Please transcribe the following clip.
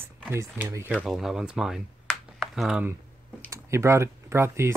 These, yeah, be careful, that one's mine. He brought these.